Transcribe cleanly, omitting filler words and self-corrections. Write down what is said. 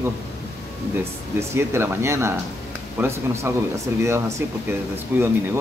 De 7 de la mañana. Por eso que no salgo a hacer videos así, porque descuido mi negocio.